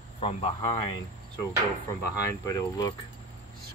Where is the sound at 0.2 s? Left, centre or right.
Left.